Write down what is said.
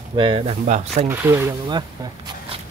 Về đảm bảo xanh tươi cho các bác.